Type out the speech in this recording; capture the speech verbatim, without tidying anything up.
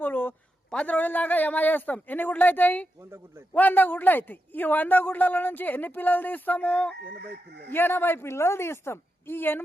పది రోజుల దాకా ఏమా చేస్తాం. ఎన్ని గుడ్లు అవుతాయి? వంద గుడ్లు. వంద గుడ్లు అవుతాయి. ఈ వంద గుడ్ల నుంచి ఎన్ని పిల్లలు తీస్తాము? ఎనభై పిల్లలు. ఎనభై పిల్లలు తీస్తాం. ఈ ఎనభై.